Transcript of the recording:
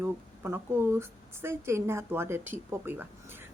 ပေါ့နော်ကိုစိတ်ကျေနပ်သွားတဲ့ထိပွတ်ပေးပါ။